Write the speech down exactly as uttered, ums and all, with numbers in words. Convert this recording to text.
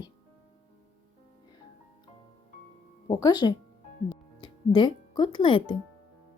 Покажи, де котлети?